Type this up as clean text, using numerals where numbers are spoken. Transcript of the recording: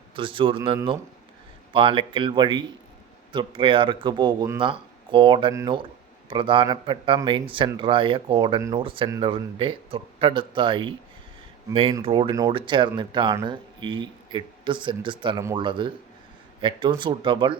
തൃശ്ശൂരിൽ നിന്നും പാലക്കൽ വഴി തൃപ്രയാർക്ക് പോകുന്ന കോടന്നൂർ, പ്രധാനപ്പെട്ട മെയിൻ സെൻറ്ററായ കോടന്നൂർ സെൻറ്ററിന്റെ തൊട്ടടുത്തായി മെയിൻ റോഡിനോട് ചേർന്നിട്ടാണ് ഈ 8 സെൻറ്റ് സ്ഥലമുള്ളത്. ഏറ്റവും സൂട്ടബിൾ.